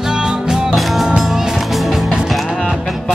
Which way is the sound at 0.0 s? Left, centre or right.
Centre.